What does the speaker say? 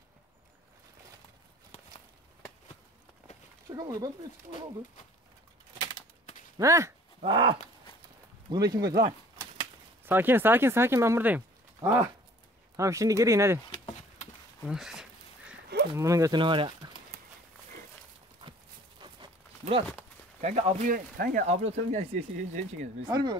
Şaka mı? Ben buraya çıktım, ne oldu? Ne? Ah! Bunu kim koydu lan? Sakin sakin sakin, ben buradayım. Ah! Tamam şimdi geri in hadi. Bunun götünü var ya. Murat. Kanka aburaya, kanka abur oturalım gel, şey çekelim. Harbi.